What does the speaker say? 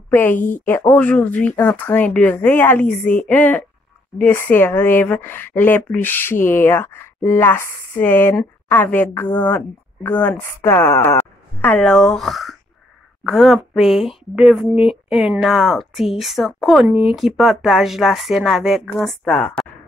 Pays est aujourd'hui en train de réaliser un de ses rêves les plus chers, la scène avec grande, grande star. Alors, Grand P, devenu un artiste connu qui partage la scène avec Grand Star.